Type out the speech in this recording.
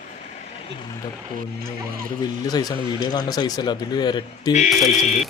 എന്റെ പൊന്ന്, ഭയങ്കര വലിയ സൈസാണ്. വീഡിയോ കാണുന്ന സൈസല്ല, അതിൽ ഇരട്ടി സൈസുണ്ട്.